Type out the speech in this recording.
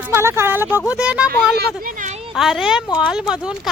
मला कळायला बघू दे ना मॉल मधून. अरे, मॉल मधून.